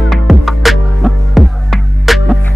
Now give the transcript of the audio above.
(no speech)